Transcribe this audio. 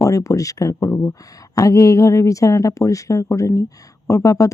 পরে পরিষ্কার করব। আগে এই ঘরের বিছানাটা পরিষ্কার করে নিই। ওর পাপা।